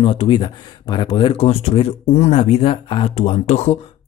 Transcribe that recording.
A tu vida, para poder construir una vida a tu antojo.